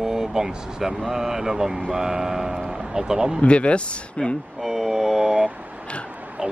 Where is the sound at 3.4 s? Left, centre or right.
Left.